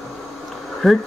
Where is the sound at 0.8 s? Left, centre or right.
Centre.